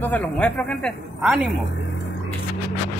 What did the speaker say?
Se los muestro, gente. ¡Ánimo!